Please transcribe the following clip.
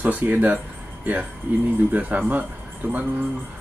Sociedad. Ya, ini juga sama, cuman.